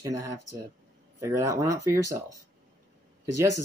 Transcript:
Gonna have to figure that one out for yourself. Because yes,